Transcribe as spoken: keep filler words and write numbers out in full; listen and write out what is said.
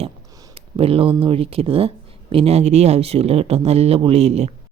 വെള്ളമൊന്നും ഒഴിക്കരുത്, വിനാഗിരി ആവശ്യമില്ല കേട്ടോ, നല്ല പുളിയില്ലേ.